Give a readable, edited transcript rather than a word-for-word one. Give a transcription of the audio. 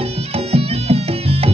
(no speech)